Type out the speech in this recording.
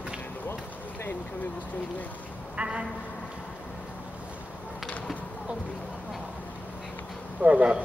And Ben coming was still there. And Well,